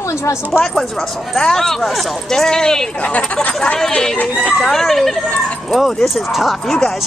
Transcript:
One's Russell. Black one's Russell. That's Russell. There we go. Sorry, baby. Sorry. Whoa, this is tough. You guys.